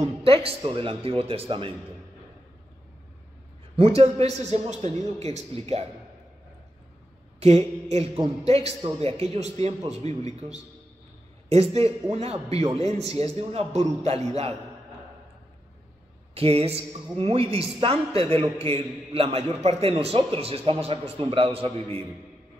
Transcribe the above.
Contexto del Antiguo Testamento. Muchas veces hemos tenido que explicar que el contexto de aquellos tiempos bíblicos es de una violencia, es de una brutalidad que es muy distante de lo que la mayor parte de nosotros estamos acostumbrados a vivir.